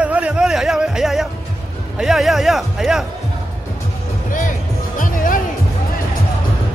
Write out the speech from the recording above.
Dale, dale, allá, allá, allá. Allá, allá, allá, allá. Dani, Dani.